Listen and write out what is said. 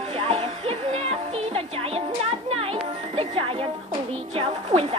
Giant is nasty, the giant's not nice. The giant will eat you.